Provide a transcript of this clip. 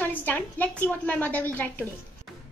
One is done. Let's see what my mother will write today.